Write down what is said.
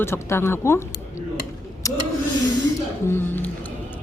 적당하고.